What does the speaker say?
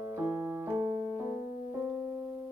(no speech)